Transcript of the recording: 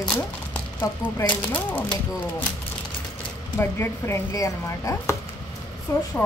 తక్కువ ప్రైస్లో మీకు బడ్జెట్ ఫ్రెండ్లీ అనమాట. సో.